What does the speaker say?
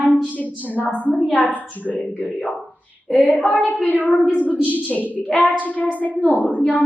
Yani dişler içinde aslında bir yer tutucu görevi görüyor. Örnek veriyorum, biz bu dişi çektik. Eğer çekersek ne olur? Yan